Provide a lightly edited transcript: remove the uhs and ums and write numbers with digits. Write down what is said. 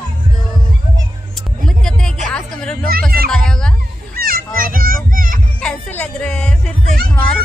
तो उम्मीद करते हैं कि आज का मेरा ब्लॉग पसंद आया होगा। और हम लोग कैसे लग रहे हैं फिर से एक बार।